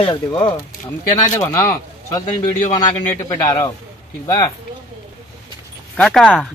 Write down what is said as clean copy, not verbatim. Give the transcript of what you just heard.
1000 देबो? हमके ना देबो ना, चल तनी वीडियो बना के नेट पे डालो, ठीक बा? काका।